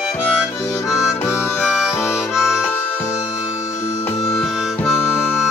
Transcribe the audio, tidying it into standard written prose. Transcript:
(no speech)